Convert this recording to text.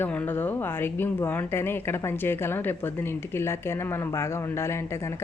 ఉండదు. ఆరోగ్యం బాగుంటేనే ఇక్కడ పని చేయగలం. రేపు పొద్దున్న ఇంటికి వెళ్ళాకైనా మనం బాగా ఉండాలి అంటే కనుక.